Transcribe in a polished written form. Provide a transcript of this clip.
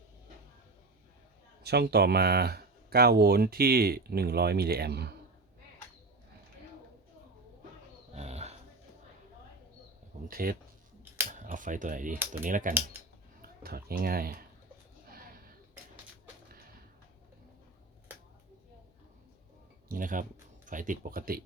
ช่องต่อมา 9 โวลต์ที่ 100 มิลลิแอมป์ ผม test เอาไฟตัวไหนดี ตัวนี้แล้วกัน ถอดง่ายๆ นี่นะครับ ไฟติดปกติ